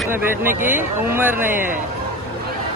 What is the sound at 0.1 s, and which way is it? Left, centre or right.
Speech, centre.